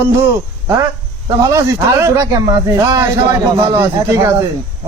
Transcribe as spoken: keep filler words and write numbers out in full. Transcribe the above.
বন্ধু, হ্যাঁ, তা ভালো আছিস তো? আর তোরা কেমন আছিস? হ্যাঁ, সবাই খুব ভালো আছে, ঠিক আছে।